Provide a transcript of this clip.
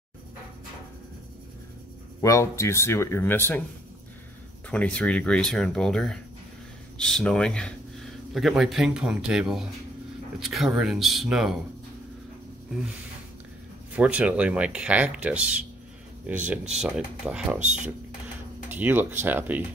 Well, do you see what you're missing? 23 degrees here in Boulder. Snowing. Look at my ping pong table. It's covered in snow. Fortunately, my cactus is inside the house. He looks happy.